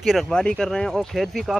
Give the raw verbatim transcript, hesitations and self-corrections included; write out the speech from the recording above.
की रखवाली कर रहे हैं और खेत भी काफ़ी।